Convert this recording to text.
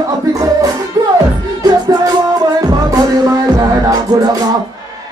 Have to go. Girls, get time on my body, my girl, I'm good enough.